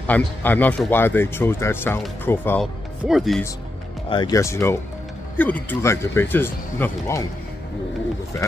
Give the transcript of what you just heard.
I'm not sure why they chose that sound profile for these. I guess, you know, people do like their bass. There's nothing wrong with that.